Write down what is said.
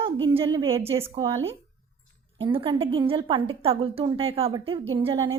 గింజల్ని వేరు చేసుకోవాలి. ఎందుకంటే గింజలు పంటికి తగులుతూ ఉంటాయి కాబట్టి గింజలు అనేది.